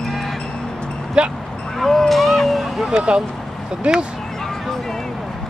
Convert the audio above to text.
Ja. Doet dat dan? Is dat Niels?